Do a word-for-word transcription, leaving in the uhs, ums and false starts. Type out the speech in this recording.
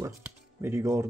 Mi ricordo.